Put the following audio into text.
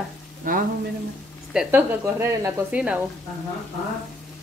Ajá, mírame. Te toca correr en la cocina, vos. Ajá, ah.